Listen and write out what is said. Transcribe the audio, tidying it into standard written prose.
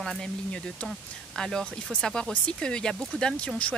La même ligne de temps. Alors, il faut savoir aussi qu'il y a beaucoup d'âmes qui ont choisi.